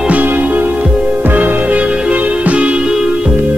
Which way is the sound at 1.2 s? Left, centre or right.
Right.